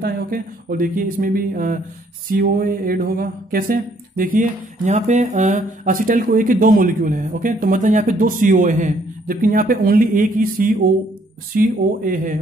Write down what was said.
है। ओके, और देखिए इसमें भी COA add होगा। कैसे, देखिए यहाँ पे एसिटाइल कोए के दो मॉलिक्यूल है। ओके, तो मतलब यहाँ पे दो COA हैं, जबकि यहाँ पे ओनली एक ही COA है।